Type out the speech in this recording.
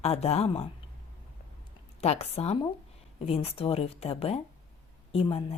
Адама. Так само Він створив тебе і мене.